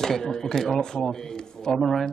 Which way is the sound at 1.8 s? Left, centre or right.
Centre.